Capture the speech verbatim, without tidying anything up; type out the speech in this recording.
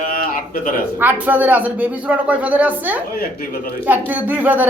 আট ফেদারে আছে। আট ফেদারে আছে। বেবি জোড়াটা কয় ফেদারে আছে? ওই এক দুই ফেদার। এক থেকে দুই ফেদারে।